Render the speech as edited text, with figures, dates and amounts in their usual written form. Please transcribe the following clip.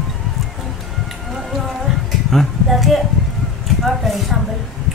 Hah? Lagi ada sambal.